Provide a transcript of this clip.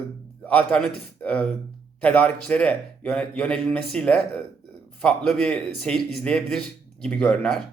Alternatif tedarikçilere yönelilmesiyle farklı bir seyir izleyebilir gibi görünür.